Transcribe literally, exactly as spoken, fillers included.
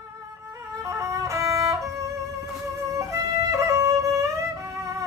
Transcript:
(no speech)